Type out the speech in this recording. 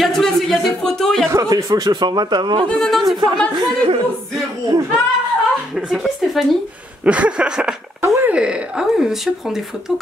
Il y a des photos, il y a tout. Il faut que je formate avant. Non, non, non, non, tu formates rien du tout. Zéro. Ah, c'est qui Stéphanie? Ah ouais, mais monsieur prend des photos.